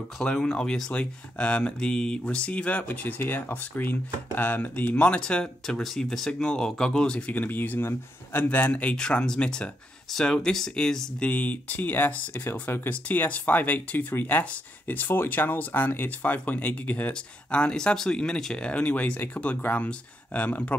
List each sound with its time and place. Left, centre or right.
0.2 s speech: centre
8.9 s speech: centre
11.2 s speech: centre